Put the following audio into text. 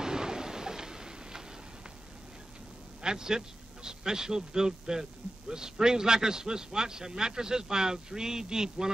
That's it, a special built bed with springs like a Swiss watch and mattresses piled three deep, one